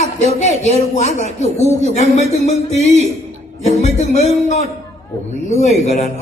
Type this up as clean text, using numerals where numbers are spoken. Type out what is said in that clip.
เดี๋ยวแค่เดี๋ยวกูอ่านว่าคิวกู คิวกู ยังไม่ถึงมึงที ยังไม่ถึงมึงก่อน ผมเหนื่อยขนาด